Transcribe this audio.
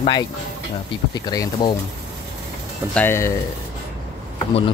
ដែកពីប្រទេសកូរ៉េខាងត្បូងប៉ុន្តែមុននឹង។